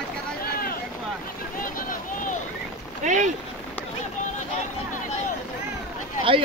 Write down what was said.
Ei! Aí,